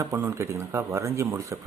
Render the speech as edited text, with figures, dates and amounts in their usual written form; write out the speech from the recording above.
என்ன பண்ணணும்னு கேட்டிங்கனாக்கா, வரைஞ்சி முடிச்ச.